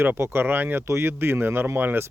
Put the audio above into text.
Міра покарання то єдине нормальне.